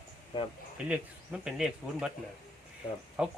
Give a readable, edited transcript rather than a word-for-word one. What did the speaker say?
ครับ เป็นเลขมันเป็นเลขศูนย์เบิดน่ะ ครับ เขา